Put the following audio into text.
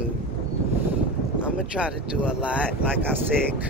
I'm gonna try to do a lot. Like I said,